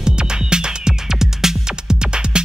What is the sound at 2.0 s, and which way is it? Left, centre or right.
Music, right.